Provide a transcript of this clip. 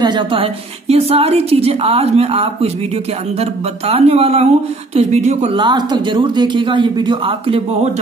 रह जाता है। ये सारी चीजें आज मैं आपको इस वीडियो के अंदर बताने वाला हूं, तो इस वीडियो को लास्ट तक जरूर देखिएगा। ये वीडियो आपके लिए बहुत